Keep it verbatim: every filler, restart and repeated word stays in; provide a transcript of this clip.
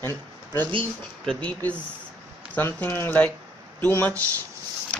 And Pradeep, Pradeep is something like too much.